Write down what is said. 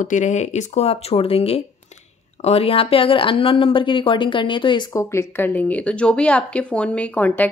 होती रहे, इसको आप छोड़ देंगे। और यहाँ पे अगर अननोन नंबर की रिकॉर्डिंग करनी है तो इसको क्लिक कर लेंगे। तो जो भी आपके फ़ोन में कॉन्टैक्ट।